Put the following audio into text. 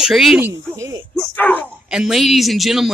Trading hits. And ladies and gentlemen,